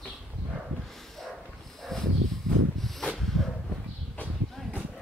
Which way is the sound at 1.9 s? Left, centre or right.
Centre.